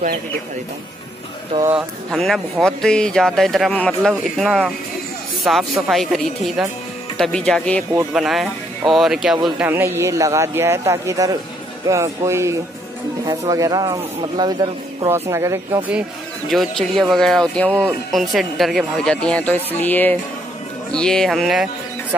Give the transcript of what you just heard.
ऐसे दिखा देता हूँ। तो हमने बहुत ही ज़्यादा इधर मतलब इतना साफ़ सफाई करी थी इधर, तभी जाके ये कोर्ट बना है। और क्या बोलते हैं, हमने ये लगा दिया है ताकि इधर कोई भैंस वगैरह मतलब इधर क्रॉस ना करे, क्योंकि जो चिड़िया वगैरह होती हैं वो उनसे डर के भाग जाती हैं। तो इसलिए ये हमने।